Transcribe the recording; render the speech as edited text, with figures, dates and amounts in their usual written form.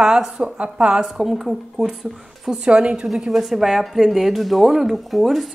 Passo a passo como que o curso funciona e tudo que você vai aprender do dono do curso.